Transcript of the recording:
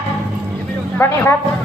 ตอนนี้ครบ